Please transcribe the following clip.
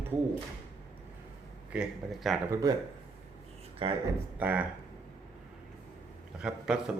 ผู้ โอเคบรรยากาศนะเพื่อนๆ Sky and Star นะครับรัศ